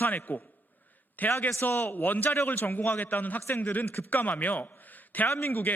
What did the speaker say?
했고 대학에서 원자력을 전공하겠다는 학생들은 급감하며 대한민국의